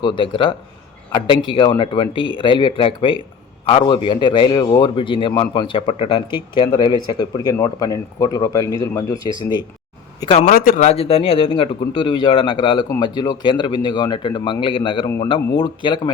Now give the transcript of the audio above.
దగ్గర అడ్డంకిగా ఉన్నటువంటి రైల్వే ట్రాక్పై ఆర్ఓబి అంటే railway over bridge నిర్మాణ పనులు చేపట్టడానికి కేంద్ర రైల్వే శాఖ ఇప్పటికే 112 కోట్ల రూపాయల నిధులు మంజూరు చేసింది. ఇక అమరావతి రాజధాని, అదేవిధంగా అటు గుంటూరు, విజయవాడ నగరాలకు మధ్యలో కేంద్ర బిందువుగా ఉన్నటువంటి మంగళగిరి నగరం గుండా మూడు కీలకమైన